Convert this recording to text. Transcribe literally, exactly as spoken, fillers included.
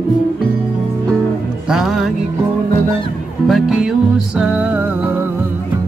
Tangi ko na lang pakiusap.